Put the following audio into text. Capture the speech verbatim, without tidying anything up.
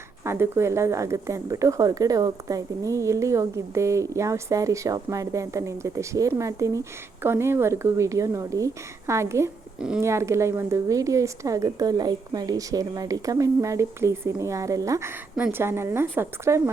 ಅದಕ್ಕೂ ಎಲ್ಲ ಆಗುತ್ತೆ ಅಂದ್ಬಿಟ್ಟು ಹೊರಗಡೆ ಹೋಗ್ತಾ ಇದ್ದೀನಿ. ಎಲ್ಲಿ ಹೋಗಿದ್ದೆ, ಯಾವ ಸ್ಯಾರಿ ಶಾಪ್ ಮಾಡಿದೆ ಅಂತ ನಿಮ್ಮ ಜೊತೆ ಶೇರ್ ಮಾಡ್ತೀನಿ. ಕೊನೆವರೆಗೂ ವಿಡಿಯೋ ನೋಡಿ. ಹಾಗೆ ಯಾರಿಗೆಲ್ಲ ಈ ಒಂದು ವಿಡಿಯೋ ಇಷ್ಟ ಆಗುತ್ತೋ ಲೈಕ್ ಮಾಡಿ, ಶೇರ್ ಮಾಡಿ, ಕಮೆಂಟ್ ಮಾಡಿ ಪ್ಲೀಸ್. ಇನ್ನು ಯಾರೆಲ್ಲ ನನ್ನ ಚಾನಲ್ನ ಸಬ್ಸ್ಕ್ರೈಬ್.